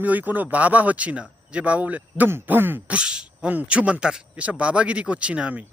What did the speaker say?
আমি ওই কোনো বাবা হচ্ছি না যে বাবা বলে দুম বুম ফুস হং ছুমন্তার, এসব বাবাগিরি করছি না আমি।